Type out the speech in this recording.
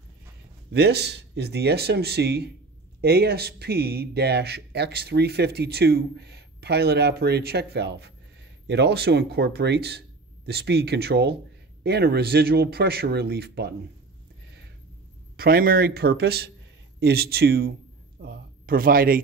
This is the SMC ASP-X352 pilot operated check valve. It also incorporates the speed control and a residual pressure relief button. Primary purpose is to provide a